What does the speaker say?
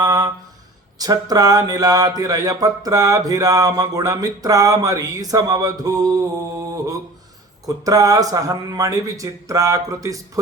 ఛత్రానిలాతిరయపత్రాభిరామ గుణమిత్రామరీ సమవధూ కుత్రా సహన్మణి విచిత్రాకృతి.